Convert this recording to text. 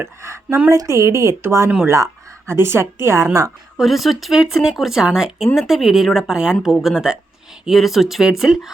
നമ്മളെ തേടിയെത്തുവാനുമുള്ള അതിശക്തിയാർന്ന ഒരു സ്വിച്ച് വേർഡ്സിനെ കുറിച്ചാണ് ഇന്നത്തെ വീഡിയോയിലൂടെ പറയാൻ പോകുന്നത്. ഈ ഒരു സ്വിച്ച് വേർഡ്സിൽ